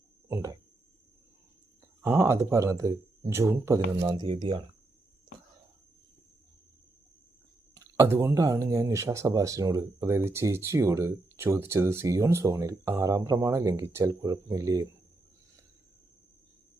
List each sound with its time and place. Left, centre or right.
0.3 s a sound: centre
2.0 s speech: centre
7.8 s speech: centre